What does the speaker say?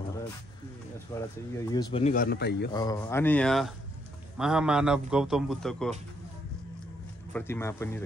र यसबाट चाहिँ यो युज पनि गर्न पाइयो। अनि यहाँ महामानव गौतम बुद्धको प्रतिमा पनि।